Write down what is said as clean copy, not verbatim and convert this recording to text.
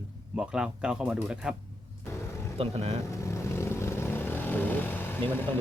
บอกเล่าก้าวเข้ามาดูนะครับ ต้นคะน้า โอ้โหนี่มันต้อง